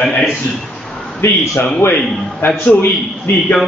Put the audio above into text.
S，力乘位移，来注意力跟。